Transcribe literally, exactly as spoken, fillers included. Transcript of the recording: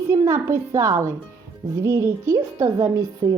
Написали. Звірі тісто замісили.